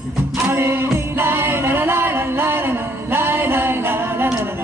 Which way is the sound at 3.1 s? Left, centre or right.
Right.